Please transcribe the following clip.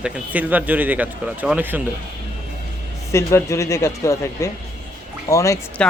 দেখেন সিলভার জরি দিয়ে কাজ করা আছে, অনেক সুন্দর সিলভার জরি দিয়ে কাজ করা থাকবে, অনেক।